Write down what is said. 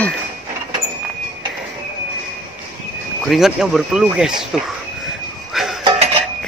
Keringatnya berpeluh guys tuh.